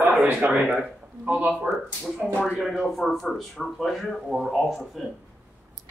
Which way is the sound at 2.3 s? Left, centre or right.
Centre.